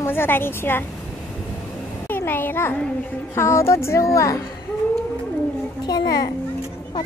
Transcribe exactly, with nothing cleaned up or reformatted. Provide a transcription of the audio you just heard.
热带地区啊，太美了，好多植物啊！天哪！我。